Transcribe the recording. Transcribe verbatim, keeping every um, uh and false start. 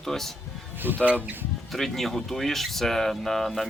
Хтось. Тут а, три дні готуєш, все на, на.